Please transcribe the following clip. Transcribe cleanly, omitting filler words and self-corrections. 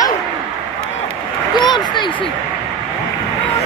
Go on, Stacey.